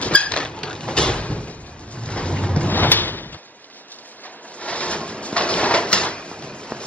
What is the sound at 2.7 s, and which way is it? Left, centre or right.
Sliding door, left.